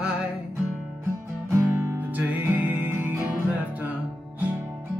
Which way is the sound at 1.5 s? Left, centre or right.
Right.